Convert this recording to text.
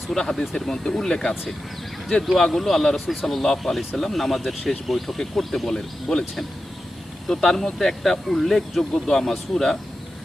হাদিসের মধ্যে উল্লেখ আছে, যে দোয়াগুলো আল্লাহ রসুল সাল্লাল্লাহু আলাইহি সাল্লাম নামাজের শেষ বৈঠকে করতে বলেছেন। তো তার মধ্যে একটা উল্লেখযোগ্য দোয়া মাসুরা।